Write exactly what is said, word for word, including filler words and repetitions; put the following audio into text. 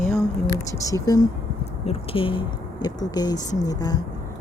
요 집 지금 이렇게 예쁘게 있습니다.